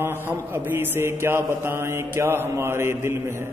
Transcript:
हम अभी से क्या बताएं क्या हमारे दिल में है।